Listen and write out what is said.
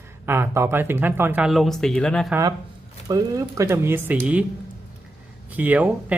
ต่อไปถึงขั้นตอนการลงสีแล้วนะครับปึ๊บก็จะมีสี เขียวแด